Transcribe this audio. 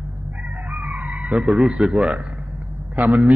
แล้วก็รู้สึกว่า ถ้ามัน